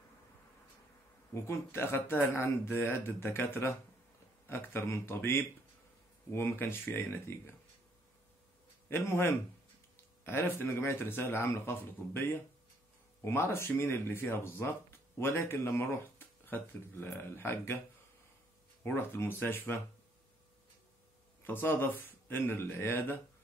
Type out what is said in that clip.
وكنت أخدتها عند عدة دكاترة، أكتر من طبيب، وما كانش في أي نتيجة. المهم عرفت إن جمعية رسالة عاملة قافلة طبية، وما أعرفش مين اللي فيها بالظبط، ولكن لما رحت خدت الحاجة ورحت المستشفى، تصادف إن العيادة.